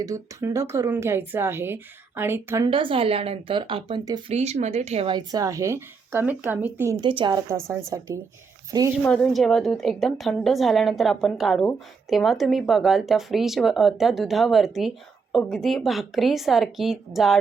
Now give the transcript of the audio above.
दूध थंड करून घ्यायचं आहे आणि थंड झाल्यानंतर आपण ते फ्रीजमध्ये ठेवायचं आहे कमीत कमी 3 ते 4 तासांसाठी. फ्रीजमधून जेव्हा दूध एकदम थंड झाल्यानंतर आपण काढू, तेव्हा तुम्ही बघाल त्या दुधावरती अगदी भाकरीसारखी जाड.